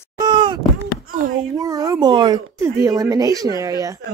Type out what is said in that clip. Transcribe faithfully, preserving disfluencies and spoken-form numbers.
Oh, where am I? This is the elimination area.